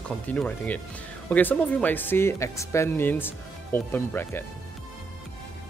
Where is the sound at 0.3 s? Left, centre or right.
Centre.